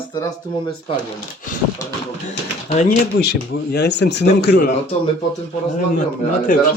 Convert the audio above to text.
Teraz tu mamy z panią. Ale nie bój się, bo ja jestem synem króla. No to my potem porozmawiamy, ale Mateusz. Teraz.